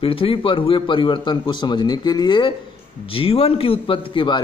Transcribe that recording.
पृथ्वी पर हुए परिवर्तन को समझने के लिए जीवन की उत्पत्ति के बारे।